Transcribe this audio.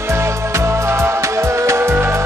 (no speech)